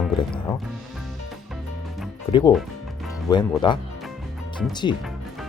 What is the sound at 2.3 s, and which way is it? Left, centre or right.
Speech, centre.